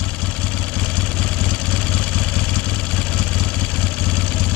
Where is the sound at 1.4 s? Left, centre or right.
Left.